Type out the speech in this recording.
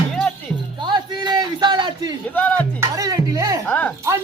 Meenakshi. காசியிலே Visalakshi. Visalakshi. படைவேட்டிலே. ஆ.